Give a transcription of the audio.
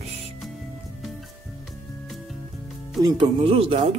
Limpamos os dados.